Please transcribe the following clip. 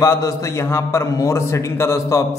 बाद दोस्तों यहाँ पर मोर सेटिंग का दोस्तों।